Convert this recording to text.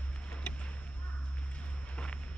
(no speech)